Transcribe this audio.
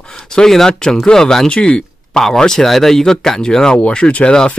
所以呢，整个玩具把玩起来的一个感觉呢，我是觉得。